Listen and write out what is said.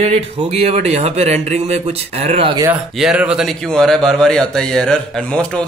Edit हो गई है, बट यहाँ पे रेंडरिंग में कुछ एरर आ गया। ये एरर पता नहीं क्यों आ रहा है, बार बार ही आता है ये error. And most of